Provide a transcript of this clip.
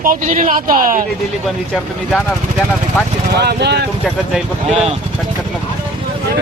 पावती दिली ना आता. दिली दिली, पण विचार तुम्ही जाणार नाही, जाणार नाही. 500 तुमच्याकडे जाईल बघ. कटकट नको.